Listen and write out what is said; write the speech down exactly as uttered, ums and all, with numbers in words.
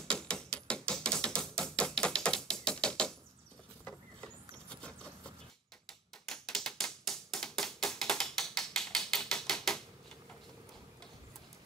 (no speech)